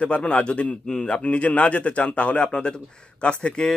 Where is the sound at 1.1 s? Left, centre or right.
Left.